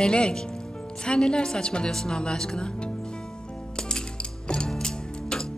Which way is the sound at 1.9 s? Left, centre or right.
Centre.